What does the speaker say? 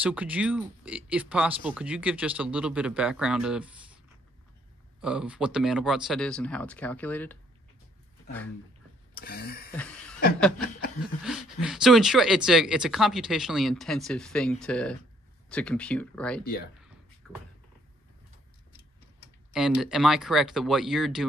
So could you, if possible, could you give just a little bit of background of what the Mandelbrot set is and how it's calculated? So in short, it's a computationally intensive thing to compute, right? Yeah. Cool. And am I correct that what you're doing